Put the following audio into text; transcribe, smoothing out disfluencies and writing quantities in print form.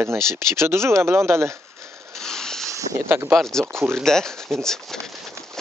Jak najszybciej. Przedłużyłem ląd, ale nie tak bardzo, kurde, więc.